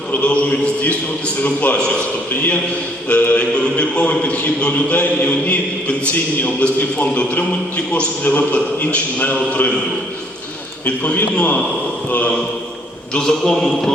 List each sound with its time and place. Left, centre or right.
0.2 s a man's voice: left
3.1 s a man's voice: left
3.3 s a man's voice: left
10.8 s a man's voice: left
13.1 s a man's voice: centre